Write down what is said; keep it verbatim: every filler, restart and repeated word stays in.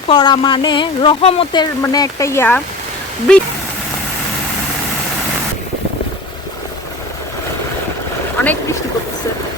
পড়া মানে রহমতের মানে একটা ইয়া। অনেক বৃষ্টি পড়তেছে।